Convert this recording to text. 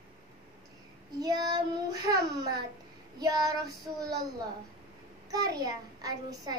Ya Muhammad, Ya Rasulullah, karya Anisa.